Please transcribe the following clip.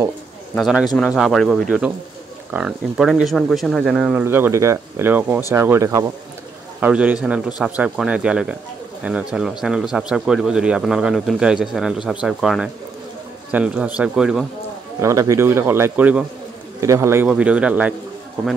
নজনা কিছুমানে চাব পাৰিব ভিডিঅ'টো, কাৰণ ইম্পৰ্টেণ্ট কিছুমান কুৱেশ্যন হয় জেনেৰেল নলেজৰ, গতিকে বেলেগকো শ্বেয়াৰ কৰি দেখাব। আৰু যদি চেনেলটো ছাবস্ক্ৰাইব কৰা নাই এতিয়ালৈকে, চেনেলটো ছাবস্ক্ৰাইব কৰি দিব। যদি আপোনালোকে নতুনকৈ আহিছে, চেনেলটো ছাবস্ক্ৰাইব কৰা নাই, চেনেলটো ছাবস্ক্ৰাইব কৰি দিব। লগতে ভিডিঅ'বিলাক লাইক কৰিব, তেতিয়া ভাল লাগিব। ভিডিঅ'কেইটা লাইক, কমেণ্ট।